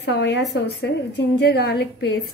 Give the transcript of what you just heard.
Soya sauce, ginger garlic paste.